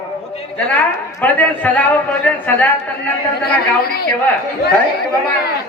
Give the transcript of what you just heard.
जना बळदेन सजाव, बळदेन सजा, तदनंतर जना गावडी केव। काय?